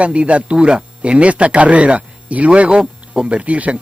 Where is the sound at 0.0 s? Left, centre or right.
Right.